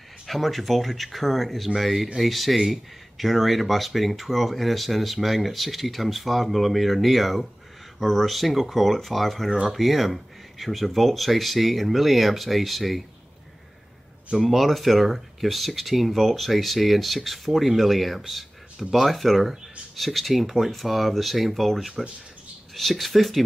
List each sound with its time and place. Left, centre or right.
0.3 s speech: centre
14.3 s speech: centre